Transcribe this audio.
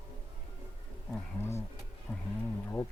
Okay.